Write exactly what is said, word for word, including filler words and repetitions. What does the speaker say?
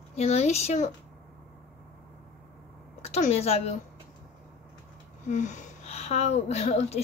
Nie no, liście. Kto mnie zabił? Hmm. How.